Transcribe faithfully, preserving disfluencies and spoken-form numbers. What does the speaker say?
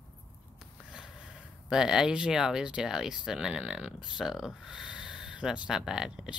But I usually always do at least the minimum, so that's not bad. It's